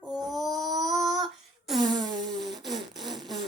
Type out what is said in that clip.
Oo.